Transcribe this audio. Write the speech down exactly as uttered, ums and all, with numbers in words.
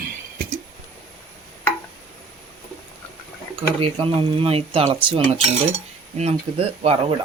കറിയൊക്കെ നന്നായി തിളച്ച് വന്നിട്ടുണ്ട്. ഇനി നമുക്കിത് വറവിടാം.